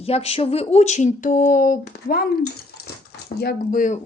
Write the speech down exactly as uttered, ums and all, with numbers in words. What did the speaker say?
Якщо ви учень, то вам якби.